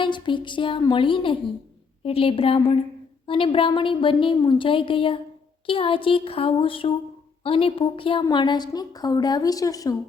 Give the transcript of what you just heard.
જ ભિક્ષા મળી નહીં. એટલે બ્રાહ્મણ અને બ્રાહ્મણી બંને મૂંઝાઈ ગયા કે આજે ખાવું શું અને ભૂખ્યા માણસને ખવડાવીશું શું?